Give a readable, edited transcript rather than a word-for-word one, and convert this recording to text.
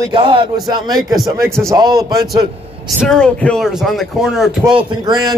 God, what does that make us? That makes us all a bunch of serial killers on the corner of 12th and Grand.